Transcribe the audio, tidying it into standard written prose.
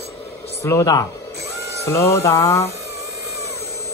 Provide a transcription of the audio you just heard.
Slow down, slow down.